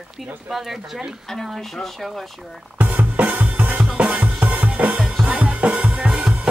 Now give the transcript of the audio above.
Peanut butter jelly. I know you should show us your special lunch. I have very.